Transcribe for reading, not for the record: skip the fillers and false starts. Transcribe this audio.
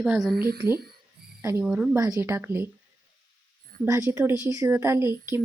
भाजून घेतली आणि वरून भाजी टाकली. भाजी थोडीशी शिजत आली की.